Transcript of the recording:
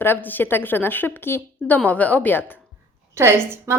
Sprawdzi się także na szybki, domowy obiad. Cześć, mam